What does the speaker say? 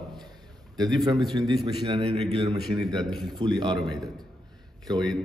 The difference between this machine and any regular machine is that this is fully automated. So it